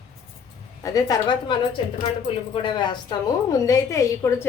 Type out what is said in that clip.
అదే తర్వాత మనం చింతపండు పులుపు కూడా వేస్తాము. ముందైతే వేయకూడదు.